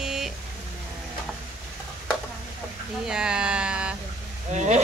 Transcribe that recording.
Iya.